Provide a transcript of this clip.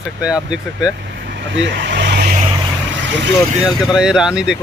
सकते हैं, आप देख सकते हैं अभी बिल्कुल ओरिजिनल की तरह। ये रानी देखो।